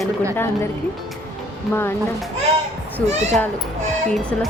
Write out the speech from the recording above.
అనుకుంటా అందరికీ. మా అన్న సూపు చాలు పీల్స్లో.